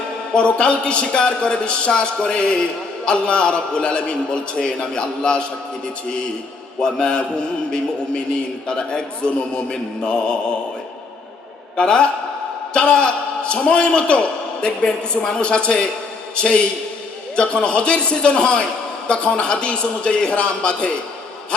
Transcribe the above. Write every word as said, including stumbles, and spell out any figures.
পরকালকে স্বীকার করে, বিশ্বাস করে, আল্লাহ রাব্বুল আলামিন বলছেন, আমি আল্লাহ সাক্ষী দিচ্ছি, ওয়া মা হুম বিমুমিনিন, তারা একজনও মুমিন নয়। কারা? যারা সময় মতো দেখবেন কিছু মানুষ আছে, সেই যখন হজের সিজন হয় তখন হাদিস অনুযায়ী এহরাম বাঁধে।